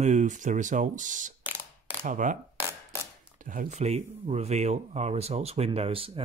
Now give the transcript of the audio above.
Move the results cover to hopefully reveal our results windows.